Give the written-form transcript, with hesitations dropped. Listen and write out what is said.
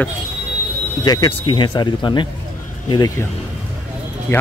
Jackets की हैं सारी दुकानें, ये देखिए। यहाँ।